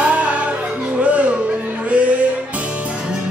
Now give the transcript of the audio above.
The world away.